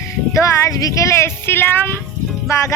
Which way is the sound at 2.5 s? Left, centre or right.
Left.